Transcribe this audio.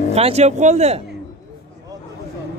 Qancha bo'lib qoldi?